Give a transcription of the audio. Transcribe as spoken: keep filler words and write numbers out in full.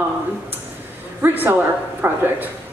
Um, root cellar project.